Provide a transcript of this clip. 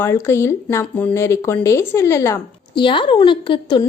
வாழ்க்கையில் நாம் முன்னேறிக்கொண்டே செல்லலாம். யார் உனக்கு